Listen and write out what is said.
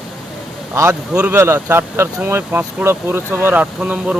আজ ভোরবেলা 4টার সময় পাঁশকুড়া পৌরসভার 8 নম্বর।